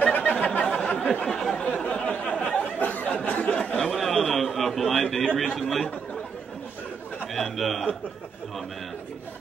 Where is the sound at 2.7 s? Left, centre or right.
Left.